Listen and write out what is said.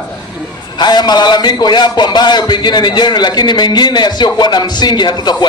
Haya malalamiko yapo ambayo pengine ni genuine, lakini mengine yasiyokuwa na msingi hatutakuwa.